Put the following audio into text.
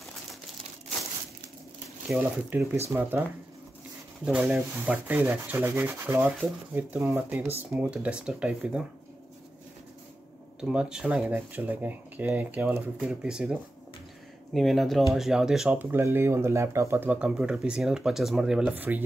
ಕೇವಲ 50 ರುಪೀಸ್ ಮಾತ್ರ. ಇದು ಒಳ್ಳೆ ಬಟ್ಟೆ ಇದೆ ಆ್ಯಕ್ಚುಲಾಗಿ, ಕ್ಲಾತ್ ವಿತ್ ಮತ್ತು ಇದು smooth Duster type ಇದು ತುಂಬ ಚೆನ್ನಾಗಿದೆ ಆ್ಯಕ್ಚುಲಾಗಿ. ಕೇವಲ 50 ರುಪೀಸ್ ಇದು. ನೀವೇನಾದರೂ ಯಾವುದೇ ಶಾಪ್ಗಳಲ್ಲಿ ಒಂದು ಲ್ಯಾಪ್ಟಾಪ್ ಅಥವಾ ಕಂಪ್ಯೂಟರ್ PC ಏನಾದರೂ ಪರ್ಚೇಸ್ ಮಾಡಿದ್ರೆ ಇವೆಲ್ಲ ಫ್ರೀ.